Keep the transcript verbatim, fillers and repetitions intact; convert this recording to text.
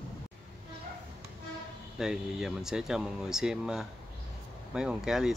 Đây thì giờ mình sẽ cho mọi người xem mấy con cá ly.